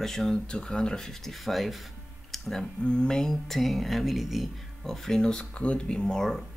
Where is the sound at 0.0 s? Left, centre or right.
Centre.